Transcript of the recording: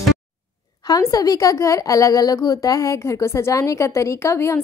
हम सभी का घर अलग अलग होता है, घर को सजाने का तरीका भी हम